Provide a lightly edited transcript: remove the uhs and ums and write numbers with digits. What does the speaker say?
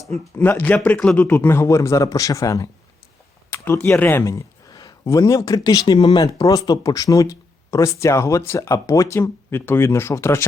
Для прикладу, тут ми говоримо зараз про шифенги. Тут є ремені. Вони в критичний момент просто почнуть розтягуватися, а потім, відповідно, що втрачати.